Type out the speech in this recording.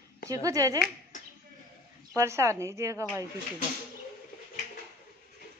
चीकू दे दे, प्रसाद नहीं देगा भाई किसी को।